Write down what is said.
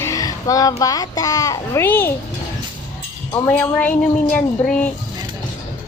Mga bata. Brie! Mamaya mo na inumin yan, Brie.